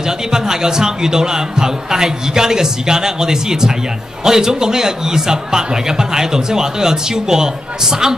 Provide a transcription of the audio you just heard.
有啲賓客有參與到啦，咁頭，但係而家呢個時間呢，我哋先至齊人。我哋總共呢有28圍嘅賓客喺度，即係話都有超過三。